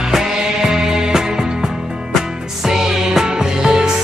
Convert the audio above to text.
Sing this.